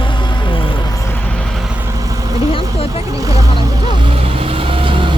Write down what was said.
এটি হ্যাঁ তো প্যাকেটিং করে পারা, বুঝছো?